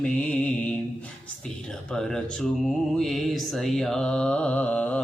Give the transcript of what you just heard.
స్థిరపరచుము యేసయ్యా.